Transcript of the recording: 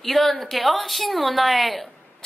이런 이렇게 신문화에.